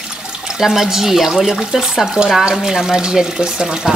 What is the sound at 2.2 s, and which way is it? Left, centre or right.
Speech, right.